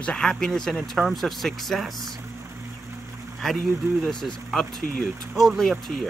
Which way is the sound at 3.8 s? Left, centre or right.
Right.